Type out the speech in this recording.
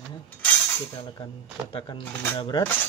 Kita akan letakkan benda berat.